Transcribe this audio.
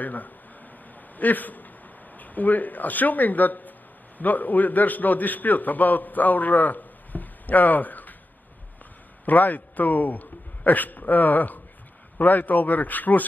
If we, assuming that there's no dispute about our right over exclusive.